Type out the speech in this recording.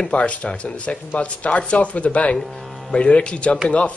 Part starts, and the second part starts off with a bang by directly jumping off.